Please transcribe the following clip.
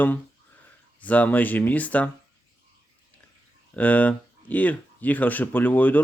За межі міста. І їхавши польовою дорогою,